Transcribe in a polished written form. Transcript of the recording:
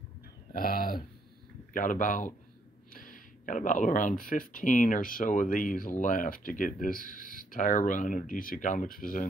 Got about around 15 or so of these left to get this entire run of DC Comics Presents.